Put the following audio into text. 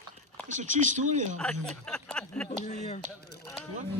It's a true story, that. Yeah.